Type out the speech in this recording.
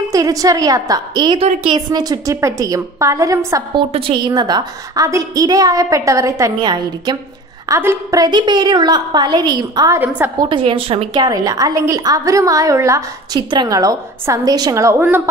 തിരിച്ചറിയാത്ത ഏതൊരു കേസിനെ ചുറ്റിപ്പറ്റിയും പലരും സപ്പോർട്ട് ചെയ്യുന്നത് അതിൽ ഇരയായപ്പെട്ടവരെ തന്നെയായിരിക്കും. അതിൽ പ്രതി പേരിലുള്ള പലരെയും ആരും സപ്പോർട്ട് ചെയ്യാൻ ശ്രമിക്കാറില്ല. അല്ലെങ്കിൽ അവരുമായുള്ള ചിത്രങ്ങളോ സന്ദേശങ്ങളോ ഒന്നും.